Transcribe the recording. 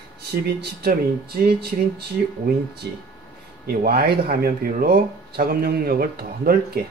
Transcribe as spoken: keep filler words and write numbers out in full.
십 인치, 십 점 이 인치, 칠 인치, 오 인치 이 wide 화면 비율로 작업 영역을 더 넓게.